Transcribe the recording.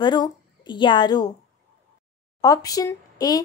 ಯಾರು? Option A.